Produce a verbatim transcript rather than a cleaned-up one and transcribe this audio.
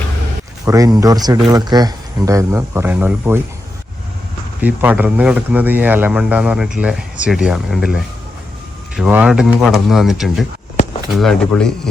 കുറേ ഇൻഡോർ ചെടികളൊക്കെ ഉണ്ടായിരുന്നു, കുറേ എണ്ണം പോയി. ഈ പടർന്ന് കിടക്കുന്നത് ഈ അലമണ്ട എന്ന് പറഞ്ഞിട്ടുള്ള ചെടിയാണ്, കണ്ടില്ലേ? ഒരുപാട് ഇങ്ങ് പടർന്ന് വന്നിട്ടുണ്ട്. നല്ല അടിപൊളി.